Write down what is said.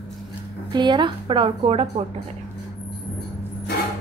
கிளியராக? இப்போ நான் ஒரு கோடை போட்டுறேன்.